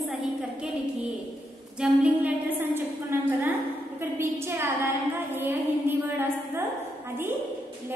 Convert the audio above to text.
Sahih కర్కే లిఖియే. Jumbling letters అని చెప్పుకున్నాం కదా, ఇక్కడ పిక్చర్ ఆధారంగా ఏ హిందీ వర్డ్ వస్తుందో అది.